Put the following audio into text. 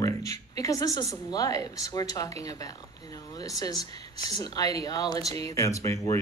Range. Because this is lives we're talking about, you know, this is an ideology. Anne's main worry.